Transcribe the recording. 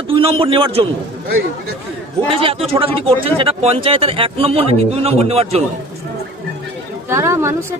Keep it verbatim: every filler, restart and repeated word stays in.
দুই নম্বর নেওয়ার জন্য ভোটে যে এত ছোটাছুটি করছেন, সেটা পঞ্চায়েতের এক নম্বর নাকি দুই নম্বর নেওয়ার জন্য? যারা মানুষের।